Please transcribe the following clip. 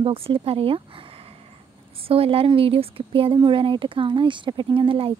ബോക്സിൽ പറയുക. സോ എല്ലാവരും വീഡിയോ സ്കിപ്പ് ചെയ്യാതെ മുഴുവനായിട്ട് കാണാൻ. ഇഷ്ടപ്പെട്ടെങ്കിൽ ഒന്ന് ലൈക്ക്.